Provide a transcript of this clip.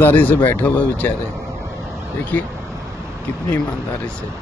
ईमानदारी से बैठे हुए बेचारे, देखिए कितनी ईमानदारी से।